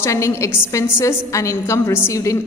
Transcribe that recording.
Outstanding expenses and income received in